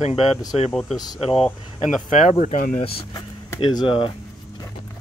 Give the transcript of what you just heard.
Bad to say about this at all. And the fabric on this is